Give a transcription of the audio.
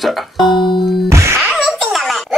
何言ってんだお前。